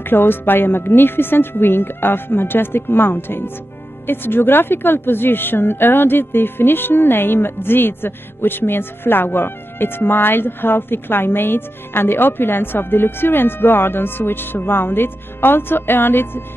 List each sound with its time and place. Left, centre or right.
0.0 s speech: left